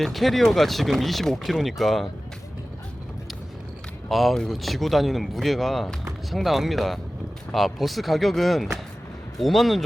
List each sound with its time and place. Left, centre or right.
0.0 s speech: centre
4.1 s speech: centre